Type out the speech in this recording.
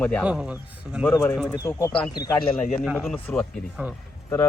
मध्ये आला. हो, सुगंध. बरोबर आहे. म्हणजे तो कोपरा आणखी काढलेला नाही, यांनी मधूनच सुरुवात केली. हो. तर.